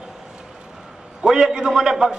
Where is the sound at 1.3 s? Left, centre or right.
Centre.